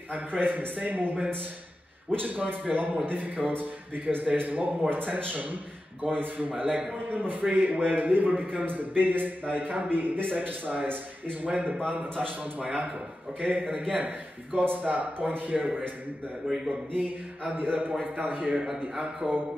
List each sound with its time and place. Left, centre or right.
0.1 s a man's voice: right
14.5 s speech: right
14.9 s a man's voice: right
16.4 s a man's voice: centre
17.5 s a man's voice: right